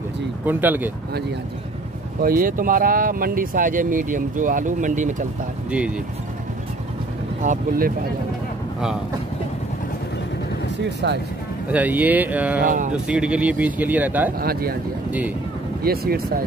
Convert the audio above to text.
जी। Quintal के। हाँ जी हाँ जी। और ये तुम्हारा मंडी साइज है मीडियम, जो आलू मंडी में चलता है। जी जी। आप गुल्ले पे आ जाओ। हाँ। Seed size. अच्छा, ये हाँ। जो सीड के लिए, बीज के लिए रहता है। हाँ जी हाँ जी हाँ जी। ये सीड साइज।